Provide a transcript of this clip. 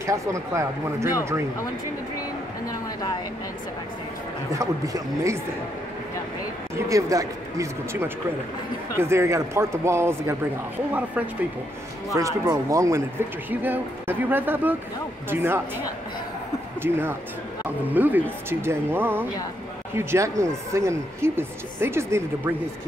Castle on a Cloud. You want to dream a dream. I want to dream a dream, and then I want to die and sit backstage for an hour. That would be amazing. Yeah, right? You give that musical too much credit because they got to part the walls. They got to bring a whole lot of French people. French people are long-winded. Victor Hugo. Have you read that book? No. Do not. Can't. Do not. The movie was too dang long. Yeah. Hugh Jackman was singing. They just needed to bring his